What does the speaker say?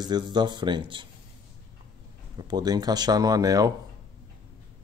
Dedos da frente, para poder encaixar no anel.